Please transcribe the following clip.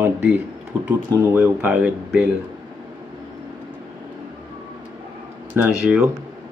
Mande pou tout moun wè ou parèt bèl nan je yo.